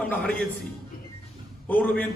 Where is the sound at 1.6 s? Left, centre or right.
Centre.